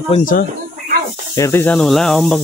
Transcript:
पनि छ, हेर्दै जानु होला। अम्बक।